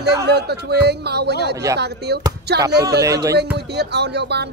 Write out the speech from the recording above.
លេងលើកទៅឆ្វេងមកវិញហើយពីតាកាទៀវចាន់លេងលើកទៅឆ្វេងមួយទៀតអោនយកបាន។